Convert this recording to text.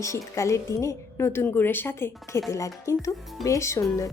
শীতকালের দিনে নতুন গুড়ের সাথে খেতে লাগে কিন্তু বেশ সুন্দর।